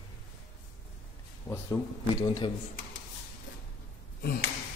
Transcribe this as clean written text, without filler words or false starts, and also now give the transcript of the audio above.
Washroom. We don't have.